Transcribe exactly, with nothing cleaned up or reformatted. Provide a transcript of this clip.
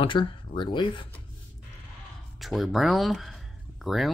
Hunter, Red Wave. Troy Brown, Ground.